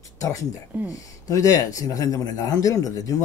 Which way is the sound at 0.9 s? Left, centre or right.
Left.